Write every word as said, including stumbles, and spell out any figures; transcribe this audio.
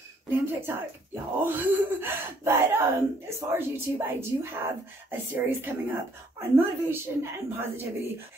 Damn TikTok, y'all. But um, as far as YouTube, I do have a series coming up on motivation and positivity.